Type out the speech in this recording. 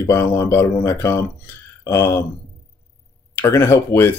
buyonlinebodybuilding.com, are going to help with